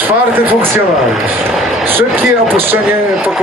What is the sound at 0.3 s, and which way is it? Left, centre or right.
Speech, right.